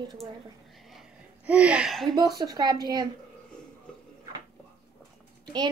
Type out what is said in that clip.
Whatever. Yeah, we both subscribe to him. And